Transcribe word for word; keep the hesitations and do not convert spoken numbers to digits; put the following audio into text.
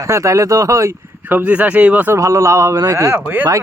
তাহলে তো ওই সবজি চাষে এই বছর ভালো লাভ হবে নাকি? হ্যাঁ, হয়ে ভাই।